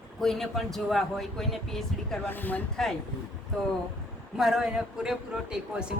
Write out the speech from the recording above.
કોઈને પણ જોવા હોય, કોઈને પીએચડી કરવાનું મન થાય તો મારો એને પૂરેપૂરો ટેકો છે.